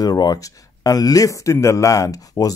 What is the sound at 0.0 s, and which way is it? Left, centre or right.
Speech, left.